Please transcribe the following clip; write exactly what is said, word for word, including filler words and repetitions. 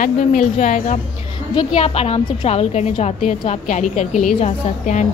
भी मिल जाएगा, जो कि आप आराम से ट्रैवल करने जाते हैं तो आप कैरी करके ले जा सकते हैं। एंड।